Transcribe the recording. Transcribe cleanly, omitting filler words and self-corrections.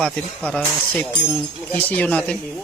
Para safe yung ECU natin.